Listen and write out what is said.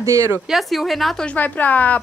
E assim, o Renato hoje vai pra